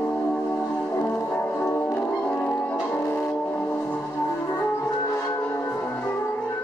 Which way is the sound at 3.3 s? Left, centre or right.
Centre.